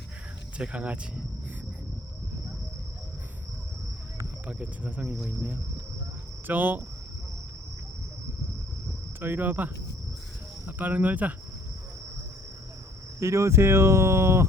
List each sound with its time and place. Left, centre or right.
0.6 s speech: centre
4.4 s speech: right
6.5 s speech: right
9.2 s speech: right
13.1 s speech: right